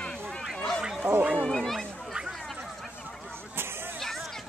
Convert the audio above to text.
Oh.